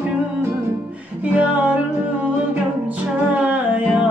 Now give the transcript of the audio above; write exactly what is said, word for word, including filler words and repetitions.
Gül, yarı gönçə.